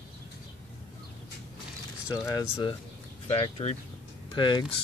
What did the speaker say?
Still has the factory pegs.